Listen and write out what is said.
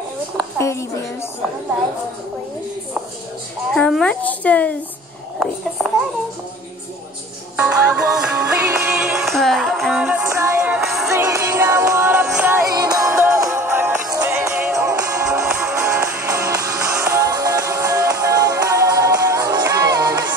80 views. How much does... Let's get started.